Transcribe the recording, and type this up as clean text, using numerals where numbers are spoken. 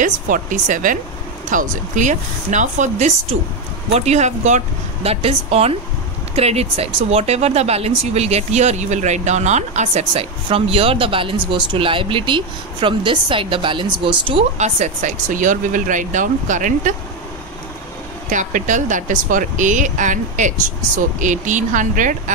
Is 47,000. Clear? Now for this two, what you have got, that is on credit side. So whatever the balance you will get here, you will write down on asset side. From here the balance goes to liability. From this side the balance goes to asset side. So here we will write down current capital, that is for A and H. So 1800.